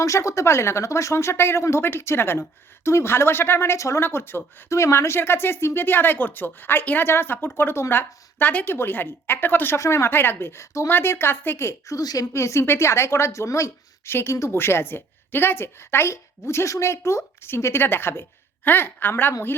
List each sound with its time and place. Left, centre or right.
0.0 s a woman's voice: left
3.8 s speech: left
4.0 s a woman's voice: left
9.7 s speech: left
10.1 s a woman's voice: left
11.9 s a woman's voice: left
12.3 s speech: left
14.1 s speech: left
14.6 s a woman's voice: left